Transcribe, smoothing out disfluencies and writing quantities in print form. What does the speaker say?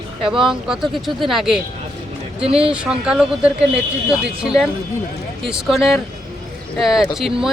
এবং গত কিছুদিন আগে যিনি সংখ্যালঘুদেরকে নেতৃত্ব দিচ্ছিলেন ইসকনের চিন্ময়।